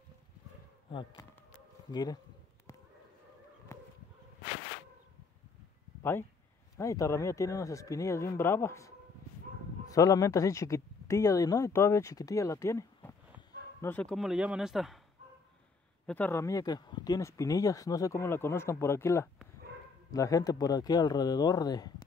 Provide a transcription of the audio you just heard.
Aquí, miren. Ay, ay, esta ramilla tiene unas espinillas bien bravas. Solamente así chiquitilla, y no, y todavía chiquitilla la tiene. No sé cómo le llaman esta ramilla que tiene espinillas. No sé cómo la conozcan por aquí la gente por aquí alrededor de.